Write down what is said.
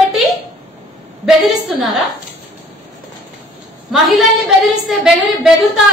పెట్టి బెదిరిస్తున్నారా? మహిళల్ని బెదిరిస్తే బెదురుతా.